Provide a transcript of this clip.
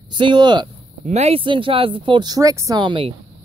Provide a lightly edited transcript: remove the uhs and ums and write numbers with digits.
See, look, Mason tries to pull tricks on me.